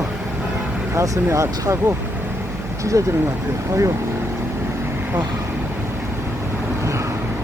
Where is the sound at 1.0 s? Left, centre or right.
Right.